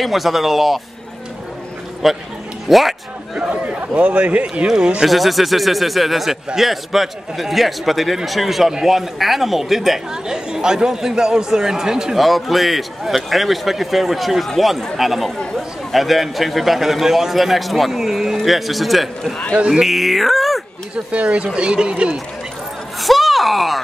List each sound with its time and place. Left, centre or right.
0.0 s speech: centre
2.0 s speech: centre
3.3 s speech: right
5.0 s speech: centre
12.2 s speech: centre
20.9 s speech: right
22.9 s speech: centre